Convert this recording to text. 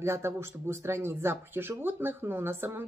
Для того, чтобы устранить запахи животных, но на самом